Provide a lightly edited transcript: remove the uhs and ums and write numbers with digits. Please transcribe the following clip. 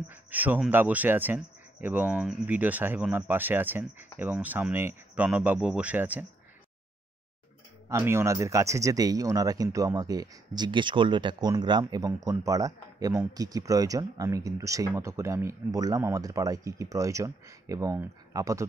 সোহমদা বসে আছেন এবং বিডিও সাহেব ওনার পাশে আছেন এবং সামনে প্রণববাবুও বসে আছেন। আমি ওনাদের কাছে যেতেই ওনারা কিন্তু আমাকে জিজ্ঞেস করলো এটা কোন গ্রাম এবং কোন পাড়া এবং কি কি প্রয়োজন। আমি কিন্তু সেই মতো করে আমি বললাম আমাদের পাড়ায় কি কি প্রয়োজন এবং আপাতত।